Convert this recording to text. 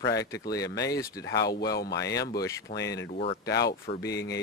Practically amazed at how well my ambush plan had worked out for being